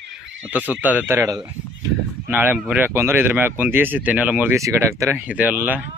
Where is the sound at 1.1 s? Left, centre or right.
Right.